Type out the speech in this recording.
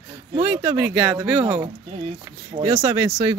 Muito obrigada, viu, Raul? Que isso, Deus abençoe.